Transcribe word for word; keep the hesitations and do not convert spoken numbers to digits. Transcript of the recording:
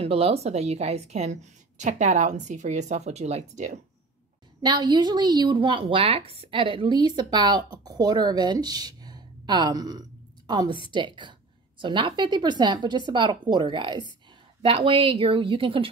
Below so that you guys can check that out and see for yourself what you like to do. Now, usually you would want wax at at least about a quarter of inch um, on the stick. So not fifty percent, but just about a quarter, guys. That way you're, you can control.